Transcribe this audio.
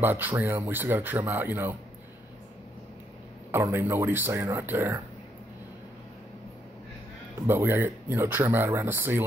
Buy trim. We still got to trim out, you know. I don't even know what he's saying right there. But we got to get, you know, trim out around the ceiling.